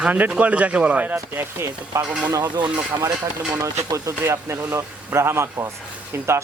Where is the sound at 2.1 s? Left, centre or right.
Centre.